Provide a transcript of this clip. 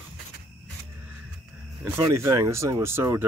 And funny thing, this thing was so